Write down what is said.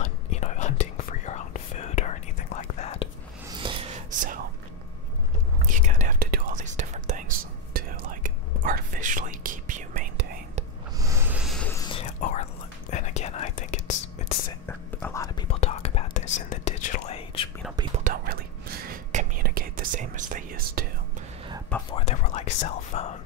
You know, hunting for your own food or anything like that. So you kind of have to do all these different things to like artificially keep you maintained. Or, and again, I think it's a lot of people talk about this in the digital age. You know, people don't really communicate the same as they used to. Before there were like cell phones.